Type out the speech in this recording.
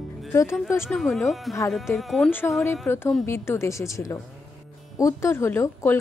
প্রথম প্রশ্ন হলো, ভারতের কোন শহরে প্রথম বিদ্যুৎ এসেছিল? উত্তর হলো।